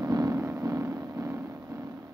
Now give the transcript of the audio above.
(no speech)